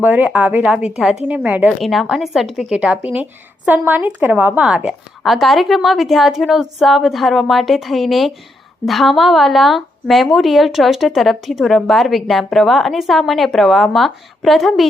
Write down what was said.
નંબરે આવેલા વિદ્યાર્થીને મેડલ, ઇનામ અને સર્ટિફિકેટ આપીને સન્માનિત કરવામાં આવ્યા. આ કાર્યક્રમમાં વિદ્યાર્થીઓનો ઉત્સાહ વધારવા માટે થઈને ધામાવાલા મેમોરિયલ ટ્રસ્ટ તરફથી ધોરણ 12 વિજ્ઞાન પ્રવાહ અને સામાન્ય પ્રવાહમાં પ્રથમ, બીજા.